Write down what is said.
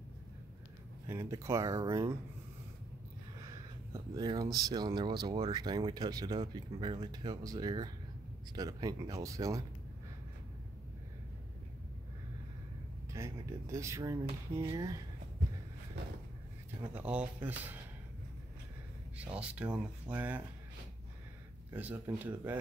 Painted the choir room. Up there on the ceiling there was a water stain. We touched it up. You can barely tell it was there instead of painting the whole ceiling. Okay, we did this room in here. Kind of the office. It's all still in the flat. Goes up into the back.